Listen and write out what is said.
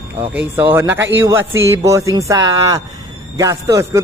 Okay, so nakaiwas si Bossing sa gastos. Kung